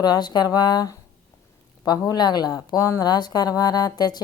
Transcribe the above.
राजकारभार पाहू लागला. पण राजकारभारात त्याचे.